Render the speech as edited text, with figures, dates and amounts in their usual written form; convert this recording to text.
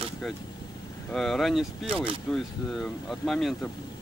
Так сказать, раннеспелый, то есть от момента